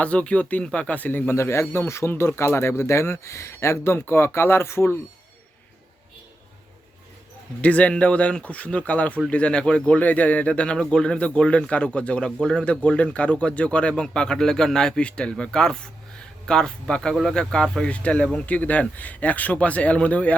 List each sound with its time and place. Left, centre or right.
0.0 s speech: left
7.6 s speech: left
17.8 s speech: left